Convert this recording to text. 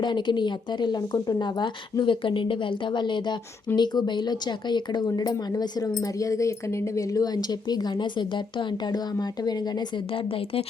నీ అత్తారిల్లు అనుకుంటున్నావా? నువ్వు ఇక్కడి నుండి వెళ్తావా లేదా? నీకు బెయిల్ వచ్చాక ఇక్కడ ఉండడం అనవసరం, మర్యాదగా ఇక్కడ నుండి వెళ్ళు అని చెప్పి ఘన సిద్ధార్థ్తో అంటాడు. ఆ మాట వినగానే సిద్ధార్థ్ అయితే.